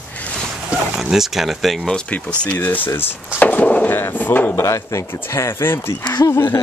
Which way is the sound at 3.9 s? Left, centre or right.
Left.